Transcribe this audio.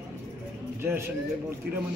जय शनिदेव। बोलती रमन।